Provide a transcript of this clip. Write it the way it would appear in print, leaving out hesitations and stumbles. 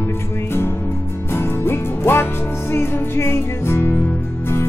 Between. We can watch the season changes.